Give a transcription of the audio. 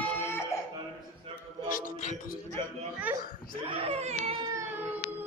Що пропусти?